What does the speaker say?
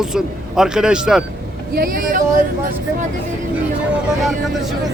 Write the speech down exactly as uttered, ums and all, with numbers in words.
Olsun arkadaşlar. Yaya yollarında müsaade verilmiyor. Arkadaşımız.